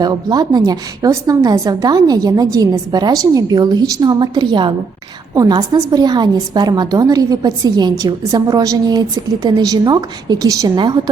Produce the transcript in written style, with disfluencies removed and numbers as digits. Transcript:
Обладнання і основне завдання є надійне збереження біологічного матеріалу. У нас на зберіганні сперма донорів і пацієнтів, заморожені яйцеклітини жінок, які ще не готові.